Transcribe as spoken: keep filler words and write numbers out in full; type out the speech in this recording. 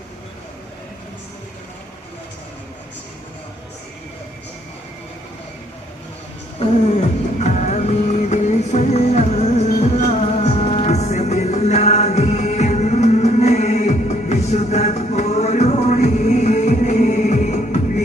ഹമീദിൽ സ്വല്ലല്ലാഹ്. ബിസ്മില്ലാഹി എന്നേ വിശുദ്ധ പൊരുളീനേ.